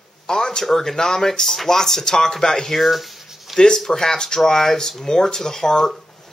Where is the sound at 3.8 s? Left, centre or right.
Centre.